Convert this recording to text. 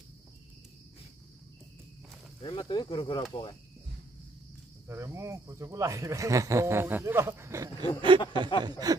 Ya metu gara-gara apa kae? Jaremu bojoku lahir. Oh, iya toh.